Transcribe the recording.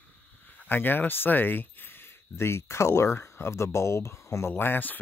I gotta say, the color of the bulb on the last